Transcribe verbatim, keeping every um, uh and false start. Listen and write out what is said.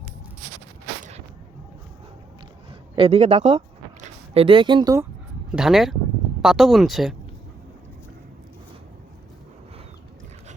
এদিকে দেখো, এদিকে কিন্তু ধানের পাতও বুনছে।